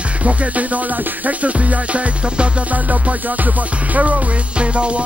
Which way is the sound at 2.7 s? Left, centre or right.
Right.